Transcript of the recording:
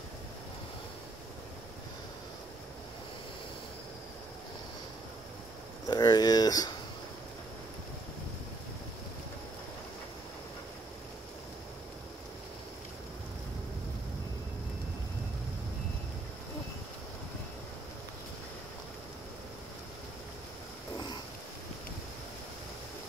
There he is.